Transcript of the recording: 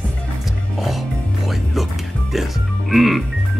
Oh boy, look at this.